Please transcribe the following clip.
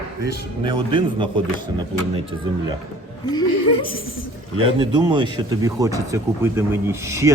Ти ж не один знаходишся на планеті Земля. Я не думаю, що тобі хочеться купити мені ще.